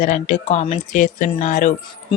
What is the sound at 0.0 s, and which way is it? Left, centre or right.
Speech, left.